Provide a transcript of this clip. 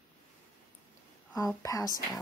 I'll pass out.